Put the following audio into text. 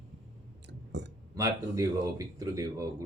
માતૃદેવ ભવ, પિતૃદેવ ભવ.